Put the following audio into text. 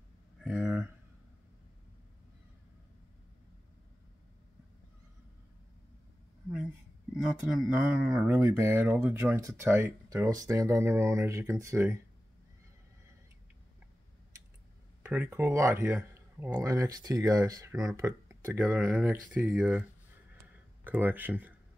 Here. I mean, none of them are really bad. All the joints are tight. They all stand on their own, as you can see. Pretty cool lot here. All NXT guys, if you want to put together an NXT collection.